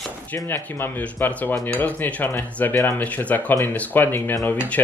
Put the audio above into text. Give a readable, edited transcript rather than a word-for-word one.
Ziemniaki mamy już bardzo ładnie rozgniecione. Zabieramy się za kolejny składnik, mianowicie